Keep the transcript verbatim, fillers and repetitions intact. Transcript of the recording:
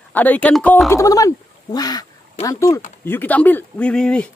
Ada ikan koki teman-teman. Wah, mantul. Yuk kita ambil. Wih, wih, wih.